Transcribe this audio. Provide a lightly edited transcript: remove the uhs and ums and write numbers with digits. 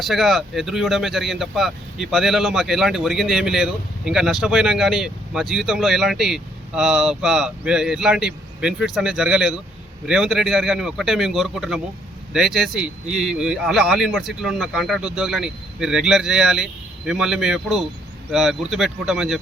ఆశగా ఎదురు చూడడమే జరిగింది తప్ప ఈ 10 ఏళ్లలో మాకు ఎలాంటి ఒరిగింది ఏమీ లేదు. ఇంకా నష్టపోయినాం కానీ మా జీవితంలో ఎలాంటి బెనిఫిట్స్ అనేది జరగలేదు. రేవంత్ రెడ్డి గారు కానీ ఒక్కటే మేము కోరుకుంటున్నాము, దయచేసి ఈ ఆల్ యూనివర్సిటీలో ఉన్న కాంట్రాక్ట్ ఉద్యోగులని మీరు రెగ్యులర్ చేయాలి. మిమ్మల్ని మేము ఎప్పుడు గుర్తుపెట్టుకుంటామని చెప్పి.